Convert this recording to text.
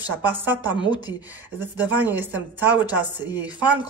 Passata Muti. Zdecydowanie jestem cały czas jej fanką.